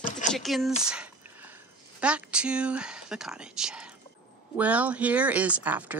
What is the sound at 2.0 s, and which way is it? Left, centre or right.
Speech, centre.